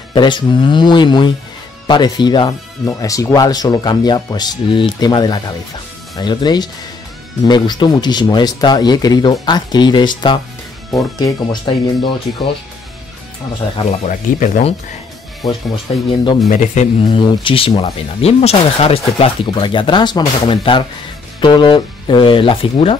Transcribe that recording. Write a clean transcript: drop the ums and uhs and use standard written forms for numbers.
Pero es muy muy parecida, no es igual, solo cambia pues el tema de la cabeza. Ahí lo tenéis. Me gustó muchísimo esta y he querido adquirir esta porque, como estáis viendo, chicos, vamos a dejarla por aquí, perdón, pues como estáis viendo merece muchísimo la pena. Bien, vamos a dejar este plástico por aquí atrás, vamos a comentar todo la figura.